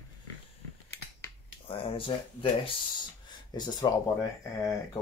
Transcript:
Where is it? This is the throttle body. It